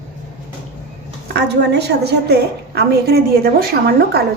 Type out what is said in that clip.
আজওয়ানের সাথে সাথে আমি এখানে দিয়ে দেবো সামান্য কালো।